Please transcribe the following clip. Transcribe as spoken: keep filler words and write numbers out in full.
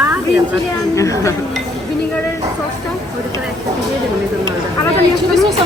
Green chilli ভিনিগারের সসটা ওইটা তো একসাথে দিয়ে দেবেন, এই জন্য আলাদা নিয়ে আসবেন।